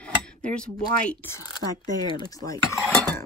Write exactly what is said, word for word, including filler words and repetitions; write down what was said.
There's white back there, it looks like.